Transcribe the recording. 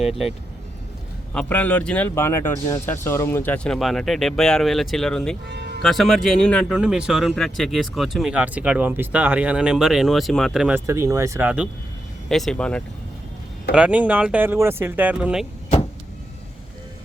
Head light, apron original, bonnet original sir. Showroom నుంచి వచ్చిన బానటే. 76,000 చిల్లర ఉంది. కస్టమర్ జెన్యున్ అంటుండు. మీరు showroom track check చేసుకోవచ్చు. మీకు ఆర్సీ కార్డు పంపిస్తా. హర్యానా నెంబర్, ఎన్ఓసి మాత్రమే వస్తుంది, ఇన్వాయిస్ రాదు. AC bonnet running. నాలుగు టైర్లు కూడా సిల్ టైర్లు ఉన్నాయి.